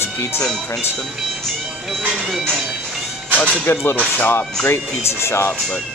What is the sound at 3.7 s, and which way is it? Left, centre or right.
Speech, left.